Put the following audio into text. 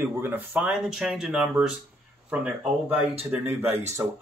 We're going to find the change in numbers from their old value to their new value. So